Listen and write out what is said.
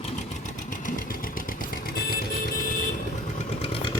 (no speech)